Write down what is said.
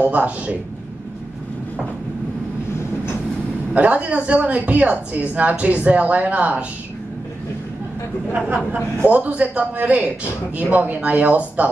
Vaši. Radi na zelenoj pijaci, znači zelenaš. Oduzeta mu je reč, imovina je ostala.